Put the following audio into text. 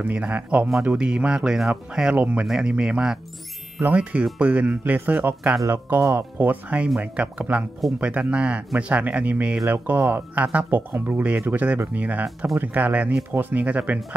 บนี้นะฮะ ออกมาดูดีมากเลยนะครับ ให้อารมณ์เหมือนในอนิเมะมาก ลองให้ถือปืนเลเซอร์ Orb Gun แล้วก็ pose ให้เหมือนกับกำลังพุ่งไปด้านหน้า เหมือนฉากในอนิเมะแล้วก็art หน้าปกของ Blu-ray ดูก็จะได้แบบนี้นะฮะ ถ้าพูดถึงการแลนนี่ pose นี้ก็จะเป็นภ